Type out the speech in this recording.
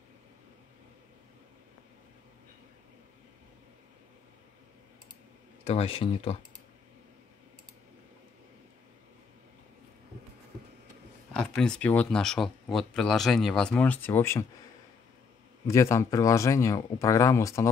Это вообще не то. А в принципе вот нашел. Вот приложение, возможности. В общем, где там приложение у программы установлено.